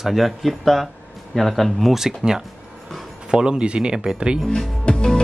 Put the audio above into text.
Saja kita nyalakan musiknya. Volume di sini MP3.